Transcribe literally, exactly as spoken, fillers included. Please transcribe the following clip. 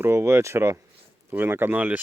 Доброго вечора. Ви на каналі.